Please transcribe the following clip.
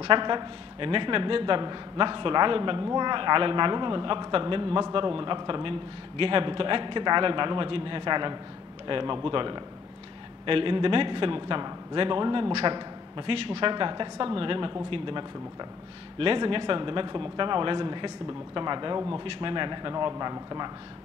المشاركة ان إحنا بنقدر نحصل على المجموعة على المعلومة من أكتر من مصدر ومن أكتر من جهة بتؤكد على المعلومة دي ان هي فعلا موجودة ولا لا. الاندماج في المجتمع زي ما قلنا المشاركة، مفيش مشاركة هتحصل من غير ما يكون في اندماج في المجتمع. لازم يحصل اندماج في المجتمع ولازم نحس بالمجتمع ده، ومفيش مانع ان إحنا نقعد مع المجتمع.